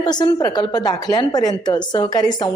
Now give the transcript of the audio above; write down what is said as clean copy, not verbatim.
पासून प्रकल्प दाखल्यांपर्यंत सहकारी.